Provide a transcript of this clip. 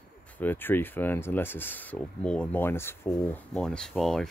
for tree ferns unless it's sort of more -4, -5.